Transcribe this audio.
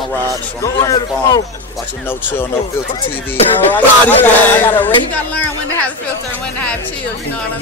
Raj, I'm on the phone watching No Chill, No Filter TV. You gotta learn when to have a filter and when to have chill, you know what I mean?